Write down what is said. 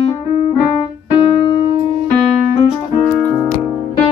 (no speech)